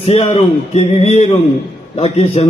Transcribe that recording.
Que vivieron aquella.